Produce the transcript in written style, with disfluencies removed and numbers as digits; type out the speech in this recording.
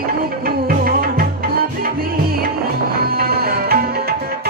Ukur.